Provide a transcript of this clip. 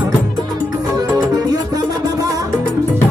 Yo Samba Baba.